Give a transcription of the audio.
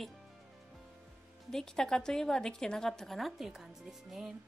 できたかといえばできてなかったかなっていう感じですね。